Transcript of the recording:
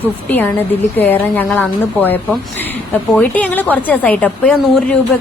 50 ആണ് ഇതിൽ കയറാൻ. ഞങ്ങൾ അന്ന് പോയപ്പം പോയിട്ട് ഞങ്ങൾ കുറച്ച് ദിവസമായിട്ട് എപ്പോഴും 100 രൂപ.